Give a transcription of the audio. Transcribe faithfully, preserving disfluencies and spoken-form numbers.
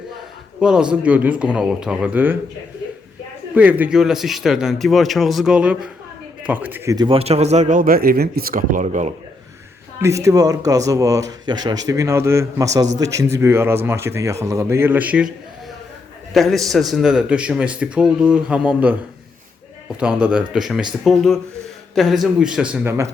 Bu hal-hazırda gördüyünüz qonaq otağıdır. Bu evdə görüləsi işlərdən divar kağızı qalıb, faktiki divar kağızları qalıb və evin iç qapıları qalıb. Lifti var, qazı var, yaşayışlı binadır. Masazırda ikinci böyük Arazı marketin yaxınlığında yerləşir. Dəhliz hissəsində də döşəmə istipoldur, hamamda otağında da döşəmə istipoldur. Dəhlizin bu hissəsində mətbəx.